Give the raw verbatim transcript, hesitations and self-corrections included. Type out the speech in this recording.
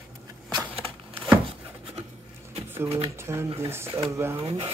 So we'll turn this around.